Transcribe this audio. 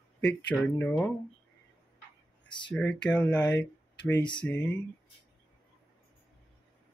Picture, no? Circle-like tracing.